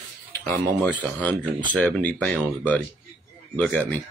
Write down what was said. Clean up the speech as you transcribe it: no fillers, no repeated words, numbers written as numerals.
I'm almost 170 pounds, buddy. Look at me.